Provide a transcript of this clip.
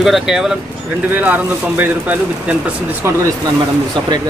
ఇది కూడా కేవలం 2695 రూపాయలు విత్ 10% డిస్కౌంట్ కూడా ఇస్తున్నాను మేడం మీకు సపరేట్గా.